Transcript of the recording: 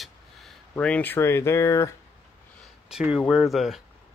Rain tray there to where the